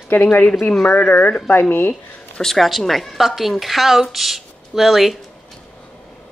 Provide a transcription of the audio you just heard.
Getting ready to be murdered by me for scratching my fucking couch. Lily.